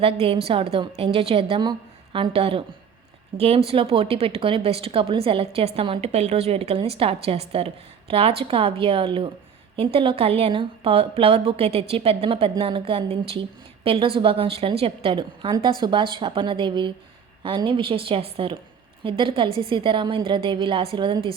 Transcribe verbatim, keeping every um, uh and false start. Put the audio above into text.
Games ఆడుదాం, enjoy చేద్దాము అంటారు. గేమ్స్లో పోటీ పెట్టుకొని బెస్ట్ కపుల్ని సెలెక్ట్ చేస్తామంటూ పెళ్లి రోజు వేడుకల్ని స్టార్ట్ చేస్తారు రాజు కావ్యాలు. ఇంతలో కళ్యాణ్ ఫ్లవర్ బుకే తెచ్చి పెద్దమ్మ పెద్దనాన్నకు అందించి పెళ్లి రోజు శుభాకాంక్షలు అని చెప్తాడు. అంతా సుభాష్ అపర్ణాదేవి అని విషెస్ చేస్తారు. ఇద్దరు కలిసి సీతారామ ఇంద్రదేవిల ఆశీర్వాదం తీసుకు.